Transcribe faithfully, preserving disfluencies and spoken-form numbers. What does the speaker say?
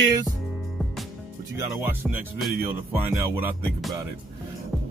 Is. But you gotta watch the next video to find out what I think about it.